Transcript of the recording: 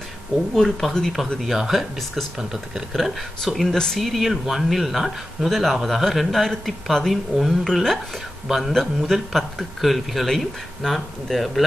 ஒவ்வொரு பகுதி பகுதியாக டிஸ்கஸ் பண்ணுறதுக்கு இருக்கிறேன். ஸோ இந்த சீரியல் 1இல் நான் முதலாவதாக 2011இல் வந்த முதல் 10 கேள்விகளையும் நான் இந்த.